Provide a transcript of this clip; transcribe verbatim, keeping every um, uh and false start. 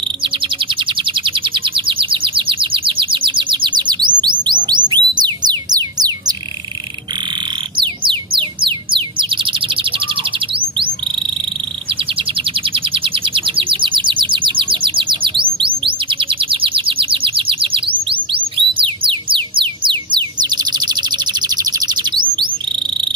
(no speech)